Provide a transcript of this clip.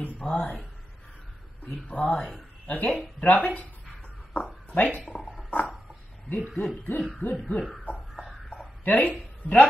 Good boy. Good boy. Okay, drop it. Bite. Good, good, good, good, good. Terry, drop.